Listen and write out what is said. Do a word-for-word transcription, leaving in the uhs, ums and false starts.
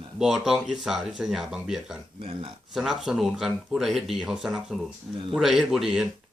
บ่ต้องอิจฉาริษยาบังเบียดกัน แม่นล่ะ สนับสนุนกันผู้ใดเฮ็ดดีเฮาสนับสนุน แม่นล่ะ ผู้ใดเฮ็ดบ่ดีเห็น